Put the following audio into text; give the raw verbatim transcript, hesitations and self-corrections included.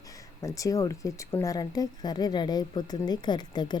మంచిగా ఉడికించుకున్నారంటే curry ready అయిపోతుంది. Curry దగ్గర.